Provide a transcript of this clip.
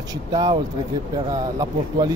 Città, oltre che per la portualità.